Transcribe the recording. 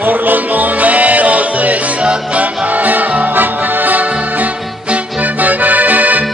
Por los números de Satanás.